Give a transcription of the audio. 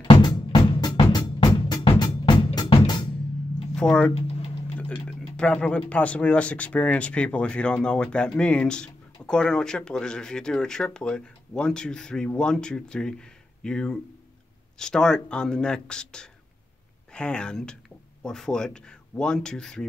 For possibly less experienced people, if you don't know what that means, a quarter note triplet is if you do a triplet, 1, 2, 3, 1, 2, 3, you start on the next hand or foot, 1, 2, 3,